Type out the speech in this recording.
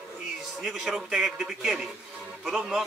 I z niego się robi tak jak gdyby kielich. Podobno